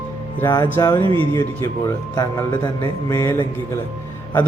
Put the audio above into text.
രാജാവിന് വീതിയൊരുക്കിയപ്പോൾ തങ്ങളുടെ തന്നെ മേലങ്കികൾ അത്.